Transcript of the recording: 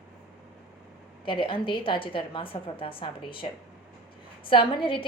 ત્યારે અંતે તાજેતરમાં સફળતા સાંપડી છે. સામાન્ય રીતે.